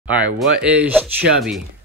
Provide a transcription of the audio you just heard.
All right, what is chubby?